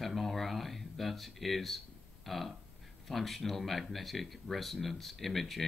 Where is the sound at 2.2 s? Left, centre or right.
Centre.